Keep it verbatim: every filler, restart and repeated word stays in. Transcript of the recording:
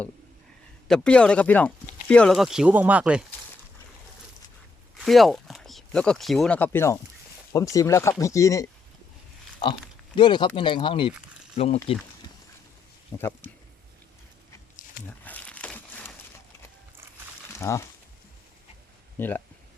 แต่เปรี้ยวเลยครับพี่น้อง เปรี้ยวแล้วก็ขิวมากๆเลย เปรี้ยวแล้วก็ขิวนะครับ พี่น้อง ผมซิมแล้วครับเมื่อกี้นี้ เอาเยอะเลยครับแมลงหางหนีบลงมากิน นะครับ เอา นี่แหละ